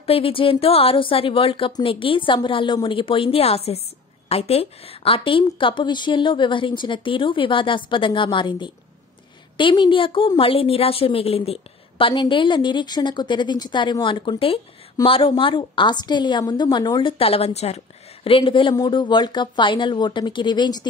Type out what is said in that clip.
పై విజయంతో ఆరోసారి world cup నెగ్గి సంబరాల్లో మునిగిపోయింది ఆసీస్. అయితే ఆ టీం కప్పు విషయంలో వ్యవహరించిన తీరు వివాదాస్పదంగా మారింది. టీమిండియాకు మళ్లీ నిరాశ మిగిలింది. 12 ఏళ్ల నిరీక్షణకు తెరదించుతారేమో అనుకుంటే మరోమారు ఆస్ట్రేలియా ముందు మనోళ్లు తలవంచారు. 2003 world cup final ఓటమికి రివెంజ్.